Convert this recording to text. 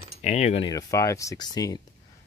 And you're gonna need a 5/16.